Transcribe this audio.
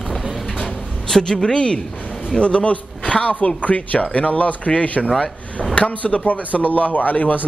So Jibreel, you know, the most powerful creature in Allah's creation, right, comes to the Prophet ﷺ.